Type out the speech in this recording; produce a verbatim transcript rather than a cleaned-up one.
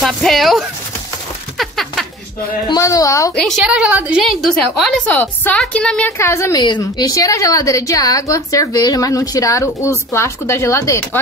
Papel. Manual. Encheram a geladeira. Gente do céu, olha só. Só aqui na minha casa mesmo. Encheram a geladeira de água, cerveja, mas não tiraram os plásticos da geladeira.